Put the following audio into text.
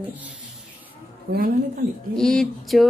Goyangane tadi. Ijo.